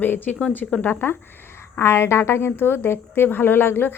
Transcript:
চিকন চিকন ডাঁটা। আর ডাঁটা কিন্তু দেখতে ভালো লাগলো।